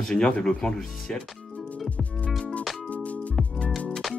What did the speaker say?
Ingénieur développement logiciel.